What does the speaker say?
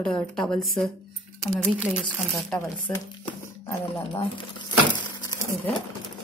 Towels, நம்ம வீட்டில் use பண்ணுற டவல்ஸு, அதெல்லாம் தான் இது.